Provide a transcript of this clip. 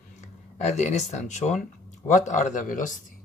At the instant shown, what are the velocity؟